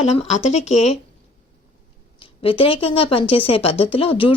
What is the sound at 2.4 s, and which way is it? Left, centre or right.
Speech, left.